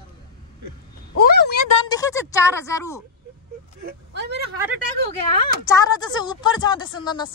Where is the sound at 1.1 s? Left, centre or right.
Left.